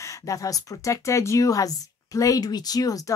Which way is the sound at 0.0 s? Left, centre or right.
Left.